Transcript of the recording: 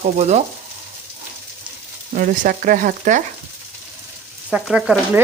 ಹಾಕೋಬೋದು. ನೋಡಿ, ಸಕ್ಕರೆ ಹಾಕ್ತೆ. ಸಕ್ಕರೆ ಕರಗಲಿ.